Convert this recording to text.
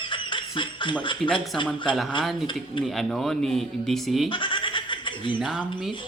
Pinagsamantalahan ni DC, ginamit.